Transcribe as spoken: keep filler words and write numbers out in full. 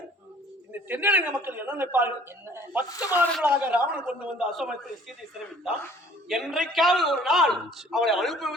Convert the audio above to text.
இந்த தென்னிலங்கை மக்கள் என்ன நினைப்பார்கள்? பத்து மாதங்களாக ராவணன் கொண்டு வந்த அசோகத்தை சீதை சிறைவித்தான். என்றைக்காவது ஒரு நாள் அவளை அனுபவி.